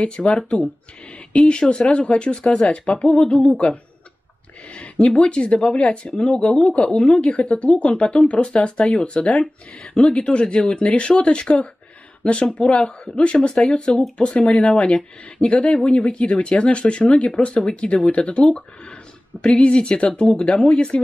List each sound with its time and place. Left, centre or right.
0.0 s speech: left
4.6 s a sound: left
5.1 s speech: left
10.4 s speech: centre
10.7 s speech: left